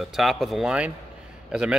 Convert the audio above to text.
Top of the line. As I mentioned,